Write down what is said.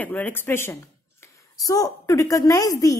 Regular expression. So to recognize these,